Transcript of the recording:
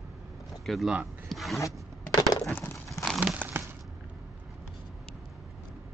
Good luck.